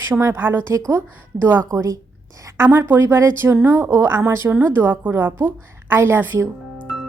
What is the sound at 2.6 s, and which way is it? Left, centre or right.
A woman's voice, right.